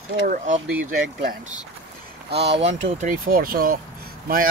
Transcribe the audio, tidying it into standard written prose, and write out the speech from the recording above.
Four of these eggplants. 1, 2, 3, 4. So my